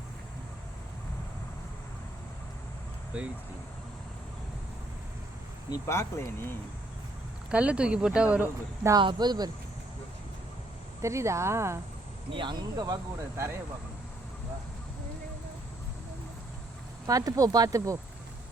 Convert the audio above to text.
போயிடுச்சு. நீ பார்க்கலையே நீ. கல்லு தூக்கி போட்டா வரும். டா போது பாரு, தெரியுதா? நீ அங்க பார்க்க கூடாது, தரையை பார்க்கணும். பார்த்து போ, பார்த்து போ.